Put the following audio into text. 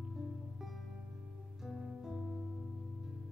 (no speech)